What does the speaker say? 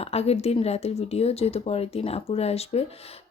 আগের দিন রাতের ভিডিও, যেহেতু পরের দিন আপুরা আসবে।